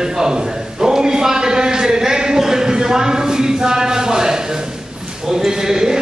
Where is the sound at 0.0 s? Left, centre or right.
Centre.